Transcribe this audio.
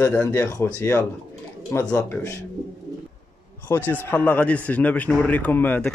زاد عندي اخوتي، يلا ما تزابيوش خوتي. سبحان الله غادي للسجنه باش نوريكم داك.